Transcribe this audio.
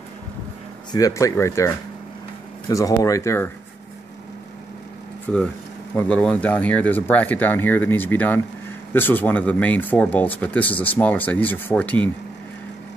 See that plate right there? There's a hole right there for the one of the little ones down here. There's a bracket down here that needs to be done. This was one of the main 4 bolts, but this is a smaller size. These are 14.